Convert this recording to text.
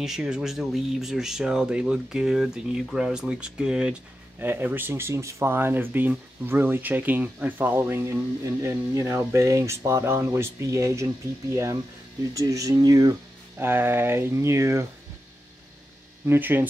Issues with the leaves or so. They look good. The new grass looks good. Everything seems fine. I've been really checking and following and you know, being spot on with pH and ppm. There's a new nutrient.